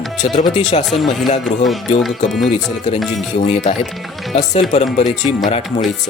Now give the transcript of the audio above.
छत्रपती शासन महिला गृह उद्योग कबनूर इचलकरंजी घेऊन येत आहेत अस्सल परंपरेची मराठमोळी.